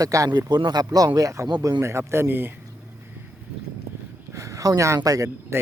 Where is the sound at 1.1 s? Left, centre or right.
Right.